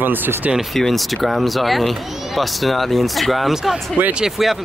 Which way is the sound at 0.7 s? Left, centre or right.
Centre.